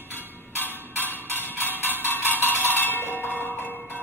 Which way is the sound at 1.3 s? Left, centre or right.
Left.